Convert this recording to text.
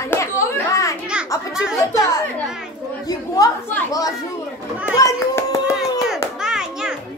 Ваня! А почему-то Егор положил Ваню! Ваня!